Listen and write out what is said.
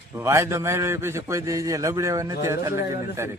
વાયદો માર્યો એ પછી કોઈ દી લબડ્યો નથી અત્યારે લગીની તારીખ.